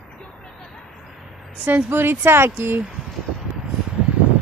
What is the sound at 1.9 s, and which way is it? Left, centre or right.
Speech, right.